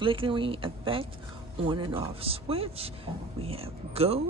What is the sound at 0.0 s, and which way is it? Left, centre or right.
Speech, centre.